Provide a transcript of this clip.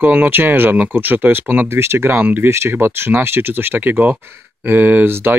no ciężar, no kurczę, to jest ponad 200 gram, 200 chyba 13 czy coś takiego.